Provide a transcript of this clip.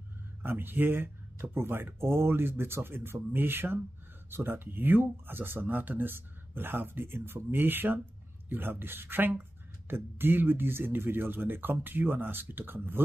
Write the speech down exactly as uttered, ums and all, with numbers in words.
I'm here to provide all these bits of information so that you as a Sanatanist will have the information, you'll have the strength to deal with these individuals when they come to you and ask you to convert.